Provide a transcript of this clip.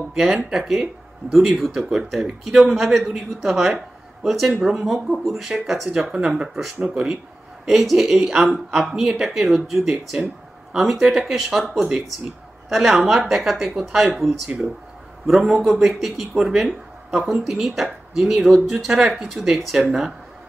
অজ্ঞানটাকে দূরীভূত করতে হবে। কিরম ভাবে দূরীভূত হয়? বলছেন ব্রহ্মজ্ঞ পুরুষের কাছে যখন আমরা প্রশ্ন করি, এই যে এই আপনি এটাকে রজ্জু দেখছেন, আমি তো এটাকে সর্প দেখছি, তাহলে আমার দেখাতে কোথায় ভুল ছিল? ব্রহ্মজ্ঞ ব্যক্তি কি করবেন? তখন তিনি যিনি রজ্জু ছাড়া আর কিছু দেখছেন না,